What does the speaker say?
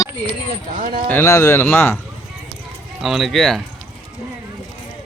என்ன அது வேணுமா அவனுக்கு?